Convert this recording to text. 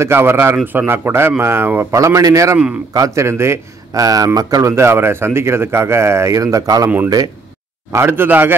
வர்றாருன்னு சொன்னால் கூட பல மணி நேரம் காத்திருந்து மக்கள் வந்து அவரை சந்திக்கிறதுக்காக இருந்த காலம் உண்டு. அடுத்ததாக.